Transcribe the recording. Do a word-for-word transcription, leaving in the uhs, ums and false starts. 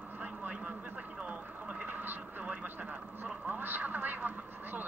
最後は今梅崎のこのヘディングシュートで終わりましたが、その回し方が良かったですね。そう。